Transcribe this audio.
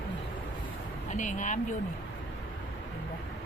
อันนี้งามอยู่นี่ เห็นบ่